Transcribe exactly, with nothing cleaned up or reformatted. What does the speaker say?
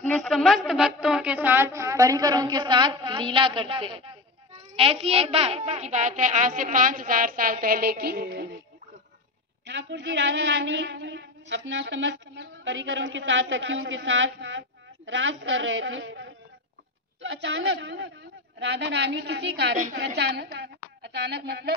अपने समस्त भक्तों के साथ, परिकरों के साथ लीला करते हैं। ऐसी एक बात की बात है, आज से पांच हजार साल पहले की। ठाकुर जी राधा रानी अपना समस्त परिकरों के साथ, सखियों के साथ रास कर रहे थे। तो अचानक राधा रानी किसी कारण से अचानक अचानक मतलब।